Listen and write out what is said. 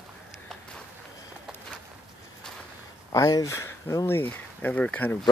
I've only ever kind of